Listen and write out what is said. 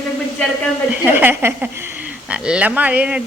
നല്ല മഴയാണ്.